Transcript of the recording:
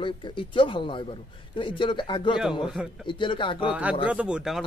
এতিয়াও ভাল নহয় বাৰু, কিন্তু এতিয়ালৈকে আগ্ৰহটো মোৰ আছে। এতিয়ালৈকে আগ্ৰহটো মোৰ আছে। আগ্ৰহটো বহুত ডাঙৰ।